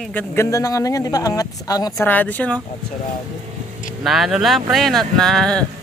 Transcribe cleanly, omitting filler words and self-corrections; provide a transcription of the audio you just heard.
Ganda ng ano niyan, di ba? Angat sarado siya, no? At sarado. Na ano lang, pre, na.